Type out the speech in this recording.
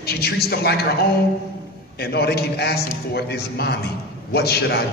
She treats them like her own, and all they keep asking for is mommy. What should I